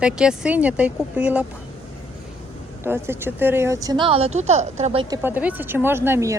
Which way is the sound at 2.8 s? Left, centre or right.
Centre.